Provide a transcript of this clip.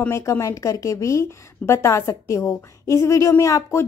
हमें कमेंट करके भी बता सकते हो। इस वीडियो में आपको।